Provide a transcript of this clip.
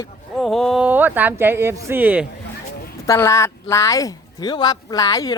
โอ้โห ตามใจ FC ตลาดหลาย ถือว่าหลายพี่